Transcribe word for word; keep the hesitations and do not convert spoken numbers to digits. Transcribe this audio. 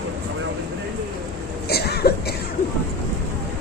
Treballar al Vendrell.